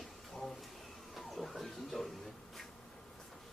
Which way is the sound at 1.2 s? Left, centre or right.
Centre.